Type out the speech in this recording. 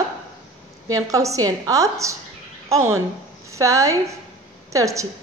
بين قوسين at، on، 5:30.